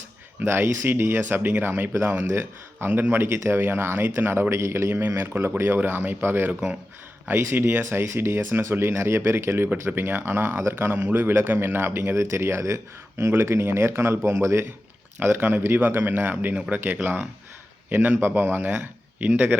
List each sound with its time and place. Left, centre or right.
0.4 s speech: right
3.3 s speech: right
12.1 s speech: right
15.2 s speech: right